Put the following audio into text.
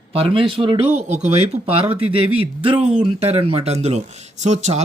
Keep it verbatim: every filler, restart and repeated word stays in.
పరమేశ్వరుడు ఒకవైపు, పార్వతీదేవి ఇద్దరు ఉంటారనమాట అందులో. సో చాలా.